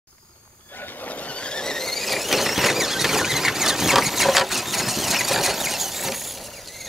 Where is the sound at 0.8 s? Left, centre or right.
Left.